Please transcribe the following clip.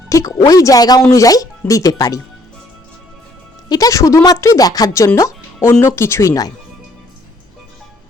ঠিক ওই জায়গা অনুযায়ী দিতে পারি। এটা শুধুমাত্রই দেখার জন্য, অন্য কিছুই নয়।